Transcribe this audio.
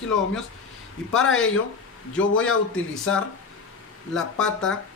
kiloohmios, y para ello yo voy a utilizar la pata